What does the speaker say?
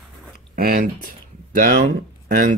And down and